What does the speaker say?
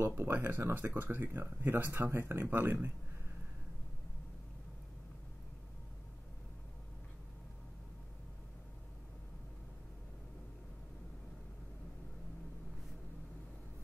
Loppuvaiheeseen asti, koska se hidastaa meitä niin paljon. Niin.